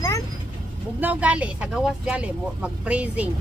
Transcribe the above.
Bugnaw gali, sa gawas gali, mag-freezing.